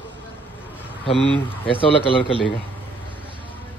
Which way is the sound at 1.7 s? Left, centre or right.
Centre.